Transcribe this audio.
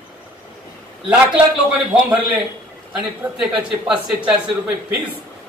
लाख लाख लोकांनी फॉर्म भरले आणि प्रत्येकाचे 500-400 रुपये फीस.